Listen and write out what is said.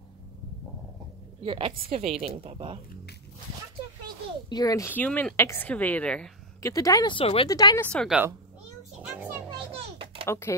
You're excavating, Bubba. You're a human excavator. Get the dinosaur. Where'd the dinosaur go? Okay.